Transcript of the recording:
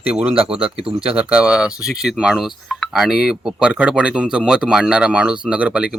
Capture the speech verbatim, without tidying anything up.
ते बोलून दाखवतात की तुमच्यासारखा सुशिक्षित माणूस आणि प- परखडपणे तुमचं मत मांडणारा माणूस नगरपालिके.